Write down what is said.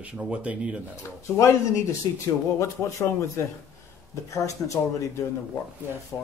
Or what they need in that role. So why do they need a CTO? What's wrong with the person that's already doing the work, therefore?